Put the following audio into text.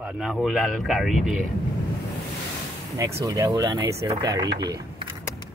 Partner, hold that little curry there. Next soldier hold a nice little curry there.